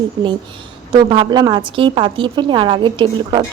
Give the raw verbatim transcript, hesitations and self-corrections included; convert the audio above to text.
ঠিক নেই। তো ভাবলাম আজকেই পাতিয়ে ফেলি, আর আগের টেবিল ক্লথ।